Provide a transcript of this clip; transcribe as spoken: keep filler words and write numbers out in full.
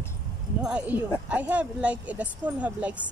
No, I you I have like the school have like.